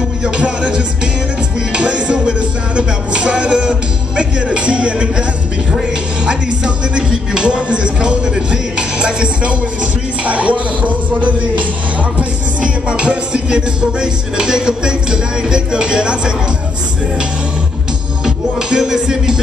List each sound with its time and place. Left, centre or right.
0.2 s music: right
10.2 s speech: right
12.2 s music: right
18.2 s music: centre